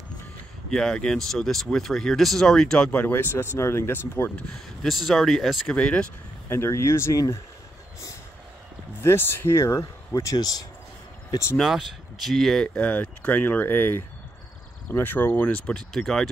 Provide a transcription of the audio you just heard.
Yeah, again, so this width right here, this is already dug, by the way, so that's another thing that's important. This is already excavated, and they're using this here, which is, it's not GA, granular A. I'm not sure what one is, but the guy